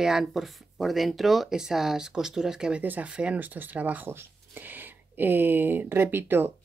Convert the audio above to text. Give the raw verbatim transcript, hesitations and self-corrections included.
Vean por, por dentro esas costuras que a veces afean nuestros trabajos. Eh, repito,